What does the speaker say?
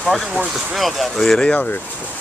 Parking wars is real down here. Oh yeah, they out here.